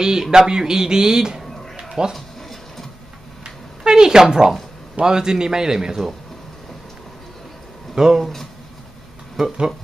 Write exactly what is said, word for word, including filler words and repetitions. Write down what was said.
E W E D'd. What? Where did he come from? Why didn't he melee me at all? No.